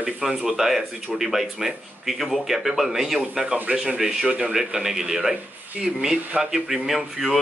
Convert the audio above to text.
Difference होता है ऐसी छोटी बाइक्स में, क्योंकि वो कैपेबल नहीं है उतना compression ratio generate करने के लिए, राइट। ये मीथ था कि प्रीमियम फ्यूल।